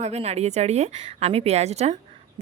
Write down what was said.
ভাবে নাড়িয়ে চাড়িয়ে আমি পেঁয়াজটা।